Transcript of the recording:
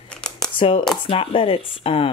So it's not that it's